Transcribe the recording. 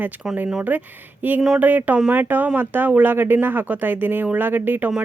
ಹೆಚ್ಕೊಂಡಿನಿ ನೋಡಿರಿ. ಈಗ ನೋಡಿರಿ, ಟೊಮ್ಯಾಟೊ ಮತ್ತು ಉಳ್ಳಾಗಡ್ಡಿನ ಹಾಕೋತಾ ಇದ್ದೀನಿ. ಉಳ್ಳಾಗಡ್ಡಿ ಟೊಮ್ಯಾಟೊ.